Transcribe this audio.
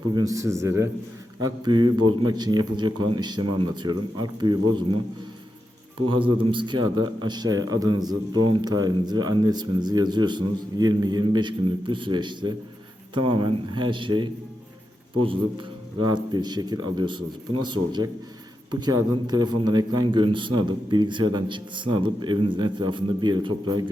Bugün sizlere ak büyüyü bozmak için yapılacak olan işlemi anlatıyorum. Ak büyü bozumu, bu hazırladığımız kağıda aşağıya adınızı, doğum tarihinizi ve anne isminizi yazıyorsunuz. 20-25 günlük bir süreçte tamamen her şey bozulup rahat bir şekil alıyorsunuz. Bu nasıl olacak? Bu kağıdın telefondan ekran görüntüsünü alıp, bilgisayardan çıktısını alıp evinizin etrafında bir yere toprağa